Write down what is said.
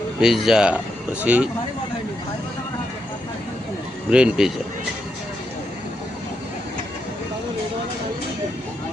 Pizza, પછી green pizza.